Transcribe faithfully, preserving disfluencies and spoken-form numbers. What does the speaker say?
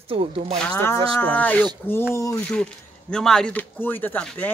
Tudo, mãe, de todas as plantas. Ah, eu cuido. Meu marido cuida também.